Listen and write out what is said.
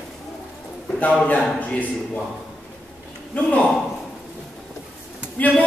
Ntau yam Tswv Yexus ua. Hnub no, mienh Hmoob.